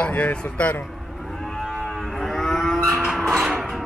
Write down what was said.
Ya se soltaron.